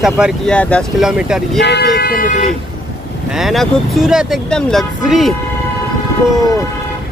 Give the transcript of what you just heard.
सफ़र किया है 10 किलोमीटर, ये देख के निकली है ना खूबसूरत एकदम लग्जरी। तो।